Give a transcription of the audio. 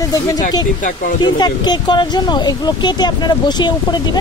দেখবেন যে কেক 3 থাক কেক করার জন্য এগুলো কেটে আপনারা বসিয়ে উপরে দিবেন।